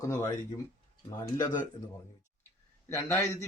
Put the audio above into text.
ക്കുന്നതായിരിക്കും നല്ലത് എന്ന് പറഞ്ഞു. 2000.